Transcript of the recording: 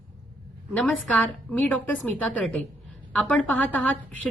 नमस्कार, मी डॉक्टर स्मिता तरटे. आपण पाहत आहात.